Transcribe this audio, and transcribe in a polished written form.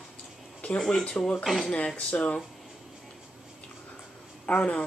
Can't wait till what comes next, so I don't know.